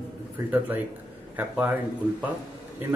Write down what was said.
Filter like HEPA and ULPA. In